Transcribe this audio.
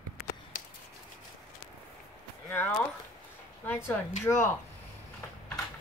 Now, my turn, draw.